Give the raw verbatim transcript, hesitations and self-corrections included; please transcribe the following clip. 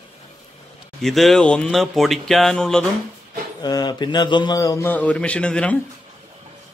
ഇത് ഒന്ന് പൊടിക്കാനുള്ളതും പിന്നെ അതൊന്ന് ഒന്ന് ഒരു മെഷീൻ എന്തിനാണ്?